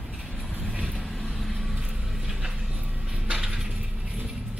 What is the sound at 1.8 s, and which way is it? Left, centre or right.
Vehicle, centre.